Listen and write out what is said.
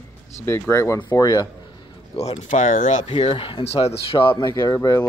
This will be a great one for you. Go ahead and fire her up here inside the shop, make everybody a